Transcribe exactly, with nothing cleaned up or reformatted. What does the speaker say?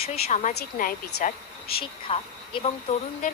সামাজিক ন্যায় বিচার, শিক্ষা এবং তরুণদের।